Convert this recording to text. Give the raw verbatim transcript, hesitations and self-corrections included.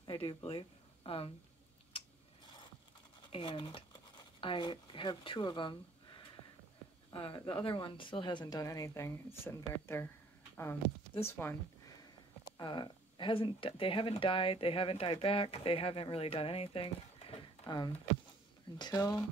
I do believe. Um, and I have two of them. Uh, the other one still hasn't done anything. It's sitting back there. Um, this one, uh, hasn't, they haven't died, they haven't died back, they haven't really done anything, um, until